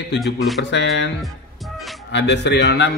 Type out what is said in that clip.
70%, ada serial number.